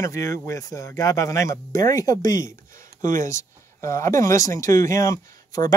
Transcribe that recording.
Interview with a guy by the name of Barry Habib, who is, I've been listening to him for about